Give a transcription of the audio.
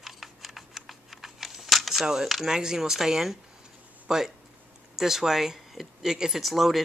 So the magazine will stay in, but this way, if it's loaded,